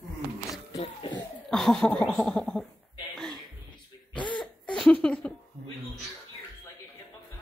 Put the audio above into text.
Oh.